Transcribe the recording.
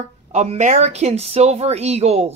American Silver Eagles.